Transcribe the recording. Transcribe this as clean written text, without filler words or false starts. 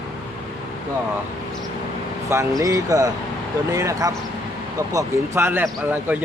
ก็ ฝั่งนี้ก็ตัวนี้นะครับ ก็พวกหินฟ้าแลบอะไรก็